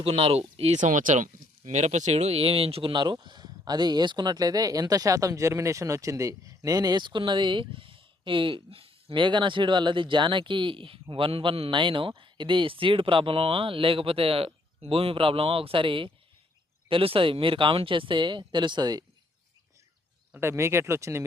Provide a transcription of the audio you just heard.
ఎంచుకున్నారు ఈ సంవత్సరం మిరప సీడు ఏమి ఎంచుకున్నారు, అది వేసుకున్నట్లయితే ఎంత శాతం జర్మినేషన్ వచ్చింది? నేను వేసుకున్నది ఈ మేఘనా సీడ్ వాళ్ళది జానకి 119. ఇది సీడ్ ప్రాబ్లమా లేకపోతే భూమి ప్రాబ్లమా ఒకసారి తెలుస్తుంది, మీరు కామెంట్ చేస్తే తెలుస్తుంది. అంటే మీకు ఎట్లా వచ్చింది?